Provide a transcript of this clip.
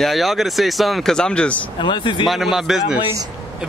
Yeah, y'all gotta say something because I'm just minding my business.